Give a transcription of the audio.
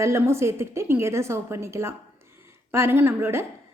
வெல்லமும் சேர்த்துக்கிட்டு நீங்கள் எதை சர்வ் பண்ணிக்கலாம். பாருங்கள், நம்மளோட